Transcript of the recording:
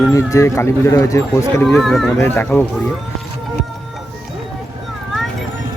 যে কালী পুজোটা হয়েছে, পৌষ কালী পুজো, সেটা তোমাদের দেখাবো ঘুরিয়ে।